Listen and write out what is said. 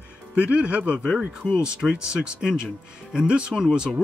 They did have a very cool straight six engine, and this one was a